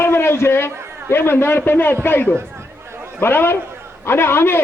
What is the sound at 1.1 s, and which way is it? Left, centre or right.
A man's voice, left.